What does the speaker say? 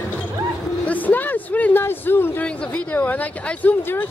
It's nice, really nice zoom during the video, and I zoom directly.